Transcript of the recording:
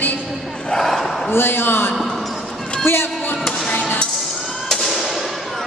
Lay on. We have one right now.